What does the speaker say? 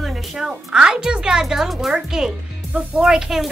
The show. I just got done working before I came.